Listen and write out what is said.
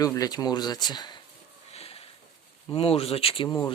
Люблять мурзаться. Мурзочки, мурзочки.